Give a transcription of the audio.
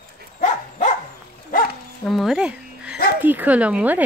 Amore, piccolo amore.